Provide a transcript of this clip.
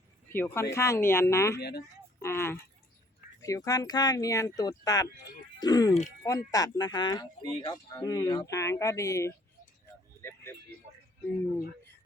ผิวค่อนข้างเนียนนะ เมียนะ ผิวค่อนข้างเนียนตูดตัด ก้นตัดนะคะ หางดีครับหางดีครับ หางก็ดี เล็บเล็บดีหมด อืม